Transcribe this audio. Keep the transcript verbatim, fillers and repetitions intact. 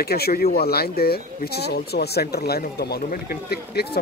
I can show you a line there, which is also a center line of the monument. You can click, click some.